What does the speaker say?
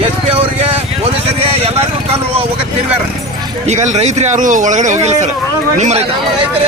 SP ಅವರಿಗೆ, ಪೊಲೀಸರಿಗೆ ಎಲ್ಲರಿಗೂ ಕಲ್ಲು ಹೋಗತ್ ತಿರ್ವ್ಯಾರ. ಈಗ ಅಲ್ಲಿ ರೈತರು ಯಾರು ಒಳಗಡೆ ಹೋಗಿಲ್ಲ ಸರ್, ನಿಮ್ಮ ರೈತರು? ರೈತರು.